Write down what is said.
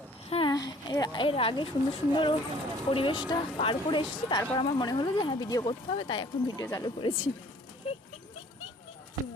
হ্যাঁ, এর আগে সুন্দর সুন্দর পরিবেশটা পার করে এসেছি, তারপর আমার মনে হলো যে হ্যাঁ ভিডিও করতে হবে, তাই এখন ভিডিও চালু করেছি।